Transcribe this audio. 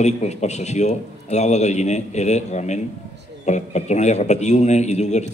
Pel·lícules per sessió, a dalt del galliner era realment per tornar a repetir una i dues.